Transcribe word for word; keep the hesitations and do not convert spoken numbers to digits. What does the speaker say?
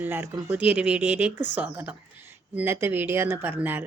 എല്ലാവർക്കും പുതിയൊരു വീഡിയോയിലേക്ക് സ്വാഗതം. ഇന്നത്തെ വീഡിയോ എന്ന് പറഞ്ഞാൽ